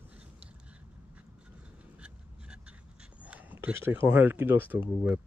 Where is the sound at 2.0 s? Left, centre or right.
Centre; by 4.0 s right.